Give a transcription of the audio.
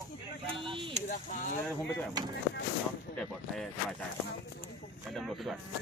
ผมไปด้วย เนาะ แต่ปลอดภัยสบายใจครับ แล้วตำรวจไปด้วย